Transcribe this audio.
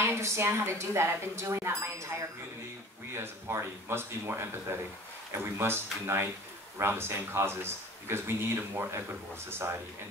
I understand how to do that. I've been doing that my entire career. Community, we as a party must be more empathetic, and we must unite around the same causes because we need a more equitable society. And